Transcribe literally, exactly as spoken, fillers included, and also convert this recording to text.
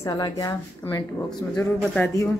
लग गया comment box में ज़रूर बता दियो।